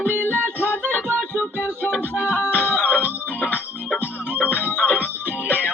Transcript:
মিলে সাজাইব সুখের সংসার।